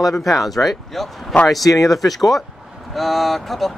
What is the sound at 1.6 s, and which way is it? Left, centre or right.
Speech, left.